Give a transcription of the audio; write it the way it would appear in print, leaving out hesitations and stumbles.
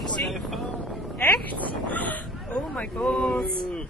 Echt? Oh my god.